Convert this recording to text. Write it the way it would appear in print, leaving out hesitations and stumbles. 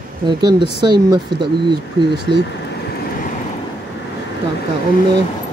And again, the same method that we used previously. Dab that on there.